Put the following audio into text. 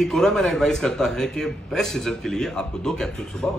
कोरामैन advice करता है कि बेस्ट रिजल्ट के लिए आपको 2 कैप्सूल सुबह।